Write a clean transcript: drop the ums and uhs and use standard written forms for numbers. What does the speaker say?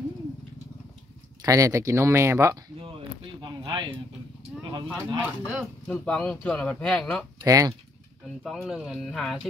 ใครเนี่ยแต่กินนมแม่บ่ โดยไปอยู่ฝั่งไทยเพิ่นเขาอยู่ไทย เด้อ นมปังช่วงนั้นมันแพงเนาะ แพง อันปังหนึ่งอัน50